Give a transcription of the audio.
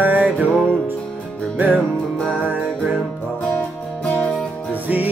I don't remember my grandpa, 'cause he